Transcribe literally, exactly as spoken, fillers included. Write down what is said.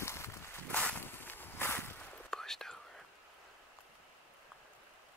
Pushed over.